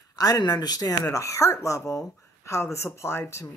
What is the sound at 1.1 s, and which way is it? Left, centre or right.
Speech, left.